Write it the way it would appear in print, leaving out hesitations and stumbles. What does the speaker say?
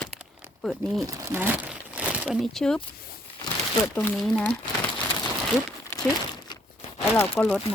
เปิดนี่นะ เปิดนี้ชึบ เปิดตรงนี้นะ ชึบชึบ แล้วเราก็รด